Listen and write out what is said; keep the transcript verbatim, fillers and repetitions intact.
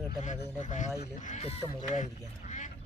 കിട്ടുന്നത് ഇതിന്റെ വായിൽ കെട്ട് മുറുകാതിരിക്കാനാണ്.